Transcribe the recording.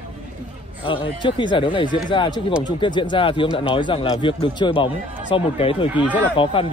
Trước khi giải đấu này diễn ra, trước khi vòng chung kết diễn ra thì ông đã nói rằng là việc được chơi bóng sau một cái thời kỳ rất là khó khăn.